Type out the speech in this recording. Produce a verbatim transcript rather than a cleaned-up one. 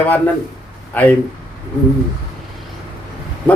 วันนั้น ไอ้อืม